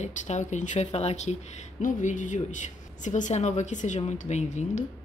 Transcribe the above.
Tá? O que a gente vai falar aqui no vídeo de hoje. Se você é novo aqui, seja muito bem-vindo.